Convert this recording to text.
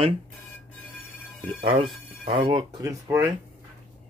The olive oil cooking spray.